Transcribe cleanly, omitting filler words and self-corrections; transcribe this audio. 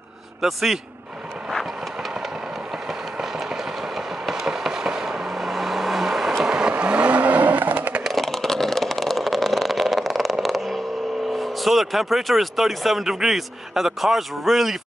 Let's see. So the temperature is 37 degrees and the car's really